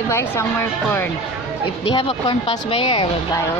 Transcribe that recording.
Buy somewhere corn. If they have a corn pass by here, I will buy.